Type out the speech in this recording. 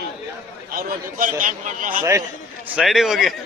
ಸೈಡಿಗೆ ಹೋಗಿ.